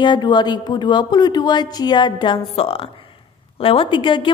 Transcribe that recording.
2022 Chia dan So. Lewat 3 game.